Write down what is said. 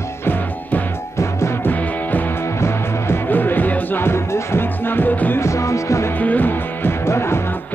The radio's on and this week's number 2 song's coming through, but I'm not.